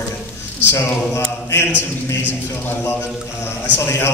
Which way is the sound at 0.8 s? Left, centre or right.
Left.